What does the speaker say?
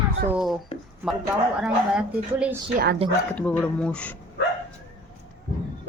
So বাবু আর আমি বাজার থেকে চলে এসেছি। আর দেখো কত বড় বড় মোষ।